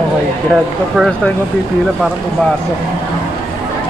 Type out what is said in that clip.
Oh my God, the first time kong pipila para pumasok.